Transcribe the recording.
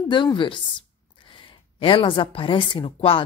Danvers. Elas aparecem no quadro.